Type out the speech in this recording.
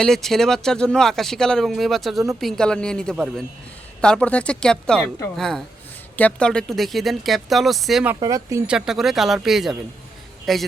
তাহলে ছেলে বাচ্চার জন্য আকাশি কালার এবং মেয়ে বাচ্চার জন্য পিঙ্ক কালার নিয়ে নিতে পারবেন। তারপর থাকছে ক্যাপতাল। হ্যাঁ, ক্যাপতালটা একটু দেখিয়ে দেন। ক্যাপতালও সেম, আপনারা 3-4টা করে কালার পেয়ে যাবেন। এই যে।